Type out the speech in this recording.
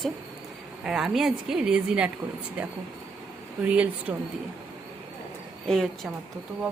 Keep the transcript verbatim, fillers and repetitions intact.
আর আমি আজকে raisin art করেছি, দেখো, রিয়েল স্টোন দিয়ে। এই হচ্ছে আমার তোতো।